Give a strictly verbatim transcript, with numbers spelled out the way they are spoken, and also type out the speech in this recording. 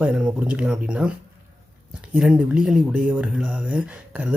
என்ன நம்ம புரிஞ்சுக்கலாம் அப்படின்னா, இரண்டு விழிகளை உடையவர்களாக கருத.